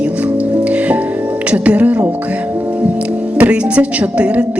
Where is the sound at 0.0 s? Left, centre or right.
Right.